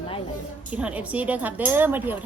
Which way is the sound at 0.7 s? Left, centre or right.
Centre.